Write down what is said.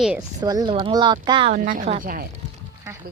สวนหลวงร9นะครับ ไม่ใช่